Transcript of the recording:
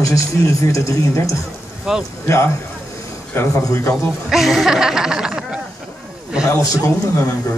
6:44.33. Ja, dat gaat de goede kant op. Nog 11 seconden en dan heb ik.